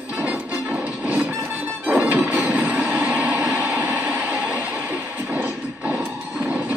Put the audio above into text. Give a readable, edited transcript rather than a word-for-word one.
(no speech)